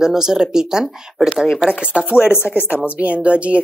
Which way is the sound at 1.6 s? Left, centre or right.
Right.